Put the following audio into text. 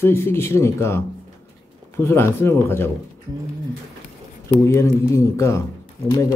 쓰기 싫으니까 분수를 안 쓰는 걸로 가자고. 그리고 얘는 1이니까 오메가.